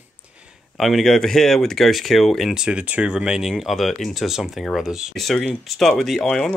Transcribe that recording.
I'm going to go over here with the Ghostkeel into the two remaining other into something or others. So we can start with the Ion.